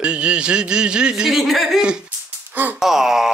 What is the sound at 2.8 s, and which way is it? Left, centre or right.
Speech, centre.